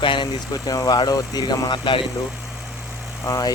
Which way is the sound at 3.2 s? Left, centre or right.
Left.